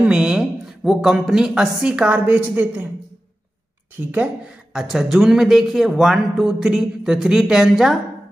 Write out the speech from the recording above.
में वो company 80 car बेच देते हैं, ठीक है। अच्छा, जून में देखिए 1 2 3, तो 3 10 जा।